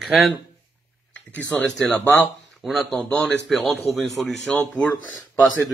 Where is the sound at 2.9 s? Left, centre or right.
Centre.